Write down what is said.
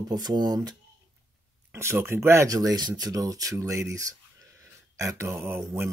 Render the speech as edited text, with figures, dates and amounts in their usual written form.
Performed. So congratulations to those two ladies at the Women.